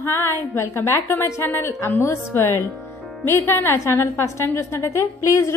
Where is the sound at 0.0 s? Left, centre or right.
Left.